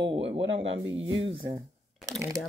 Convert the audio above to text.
What I'm going to be using, I got